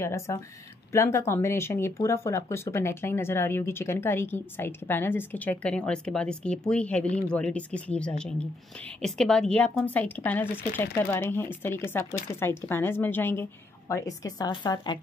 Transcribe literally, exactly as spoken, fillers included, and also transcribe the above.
प्यारा सा प्लम का कॉम्बिनेशन, ये पूरा फुल आपको इसके ऊपर नेक लाइन नजर आ रही होगी चिकनकारी की। साइड के पैनल्स इसके चेक करें और इसके बाद इसकी ये पूरी हैवीली एम्ब्रॉयडर्ड इसकी स्लीव्स आ जाएंगी। इसके बाद ये आपको हम साइड के पैनल्स इसके चेक करवा रहे हैं। इस तरीके से आपको इसके साइड के पैनल्स मिल जाएंगे और इसके साथ साथ।